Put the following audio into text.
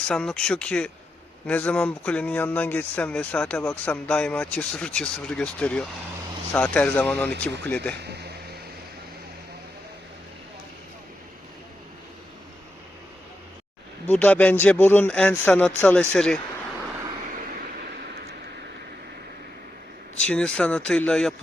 Enteresanlık şu ki ne zaman bu kulenin yanından geçsem ve saate baksam daima çift sıfır çift sıfır gösteriyor. Saat her zaman 12 bu kulede. Bu da bence Bor'un en sanatsal eseri. Çini sanatıyla yapılan.